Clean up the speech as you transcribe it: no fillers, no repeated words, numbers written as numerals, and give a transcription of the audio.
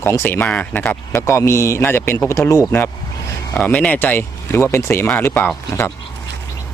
ของเสมานะครับ แล้วก็มีน่าจะเป็นพระพุทธรูปนะครับ ไม่แน่ใจหรือว่าเป็นเสมาหรือเปล่านะครับ